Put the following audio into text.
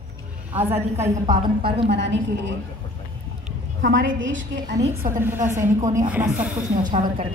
आज़ादी का यह पावन पर्व मनाने के लिए हमारे देश के अनेक स्वतंत्रता सैनिकों ने अपना सब कुछ न्यौछावर कर।